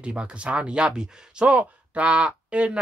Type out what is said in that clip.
ဒီမှာကစားနေရပြီ။ဆိုတော့ဒါ